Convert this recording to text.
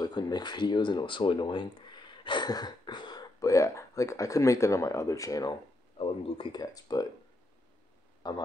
I couldn't make videos and it was so annoying. But yeah, like I could make that on my other channel, 11 Blue Kitkats, but I'm not.